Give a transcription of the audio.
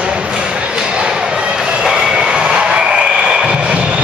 (no speech)